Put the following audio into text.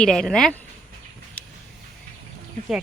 ായിരുന്നേ.